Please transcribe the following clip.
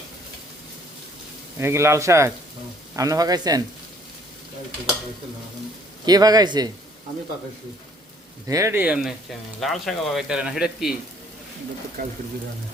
এটা কি লাল শাক? আপনি পাকাইছেন? কে পাকাইছে? আমি পাকাইছি। ভেড়ি এমনি লাল শাক পাকাইতে পারে না, সেটা কি? কালকের বিরিয়ানি।